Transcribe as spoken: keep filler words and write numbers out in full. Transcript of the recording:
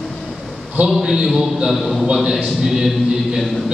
Hope, really hope that what the experience he can.